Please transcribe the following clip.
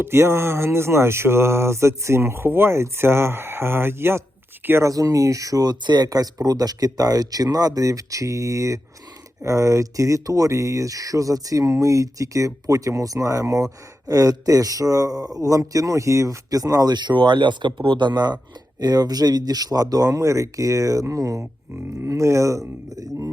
Я не знаю, що за цим ховається. Я тільки розумію, що це якась продаж Китаю чи надрів, чи території. Що за цим, ми тільки потім узнаємо. Теж ламтіногі впізнали, що Аляска продана, вже відійшла до Америки. Ну, не.